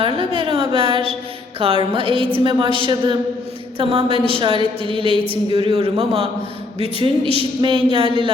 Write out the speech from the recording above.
Beraber karma eğitime başladım. Tamam, ben işaret diliyle eğitim görüyorum ama bütün işitme engelliler